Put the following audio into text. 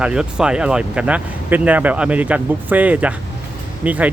ถานีรถไฟอร่อยเหมือนกันนะ เป็นแนวแบบอเมริกันบุฟเฟ่จ้ะ มีไข่